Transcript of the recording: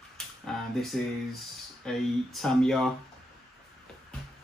And this is a Tamiya.